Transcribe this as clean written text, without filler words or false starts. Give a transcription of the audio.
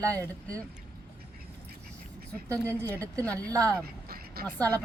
எடுத்து சுத்தம் செஞ்சு எடுத்து நல்லா மசாலா.